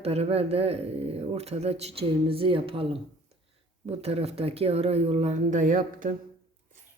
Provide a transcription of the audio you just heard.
Beraber de ortada çiçeğimizi yapalım. Bu taraftaki ara yollarını da yaptım.